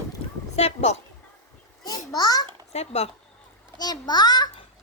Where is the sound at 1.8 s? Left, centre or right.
Left.